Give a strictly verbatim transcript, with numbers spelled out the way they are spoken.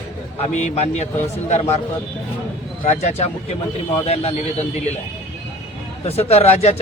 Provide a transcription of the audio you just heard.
आम्ही माननीय तहसीलदार मार्फत राज्याच्या मुख्यमंत्री महोदयांना निवेदन दिलेलं आहे. तसं तर राज्याच्या.